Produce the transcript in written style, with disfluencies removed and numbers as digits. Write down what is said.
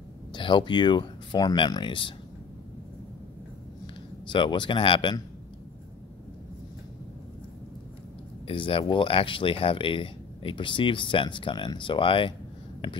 To help you form memories. So what's going to happen is that we'll actually have a perceived sense come in. So I am